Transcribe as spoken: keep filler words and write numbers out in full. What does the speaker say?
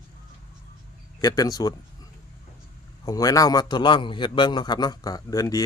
เฮ็ดเป็นสูตร ของหวยเล่ามาทดลองเฮ็ดเบิ้งเนาะครับเนาะก็เดินดี